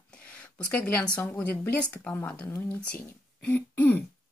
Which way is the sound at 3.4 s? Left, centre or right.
Left.